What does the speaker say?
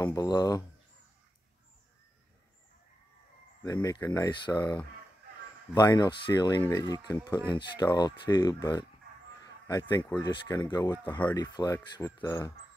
Below, they make a nice vinyl ceiling that you can put install too, but I think we're just going to go with the HardieFlex with the